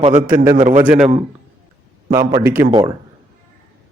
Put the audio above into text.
പദത്തിന്റെ നിർവചനം നാം പഠിക്കുമ്പോൾ.